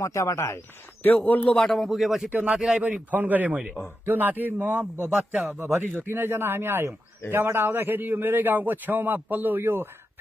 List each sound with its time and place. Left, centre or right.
0.0 s speech: left
1.0 s a man's voice: left
1.7 s speech: centre
2.8 s a man's voice: right
5.1 s speech: centre
5.5 s a man's voice: right
9.6 s speech: right